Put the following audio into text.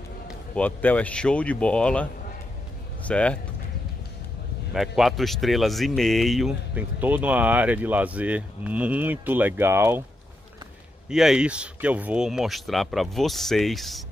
O hotel é show de bola, certo? É 4 estrelas e meio, tem toda uma área de lazer muito legal. E é isso que eu vou mostrar para vocês.